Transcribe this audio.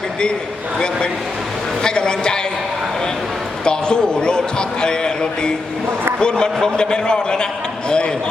เป็นที่เรื่องเป็น ให้กำลังใจ ต่อสู้โลชักอะไรโรตี พูดเหมือนผมจะไม่รอดแล้วนะ เฮ้ย